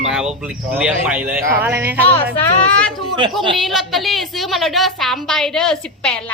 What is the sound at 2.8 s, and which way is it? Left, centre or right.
A woman's voice, centre.